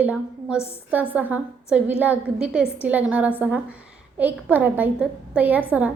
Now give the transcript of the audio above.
मस्त असा हा चवीला अगदी टेस्टी लागणार असा हा एक पराठा इथं तयार झाला.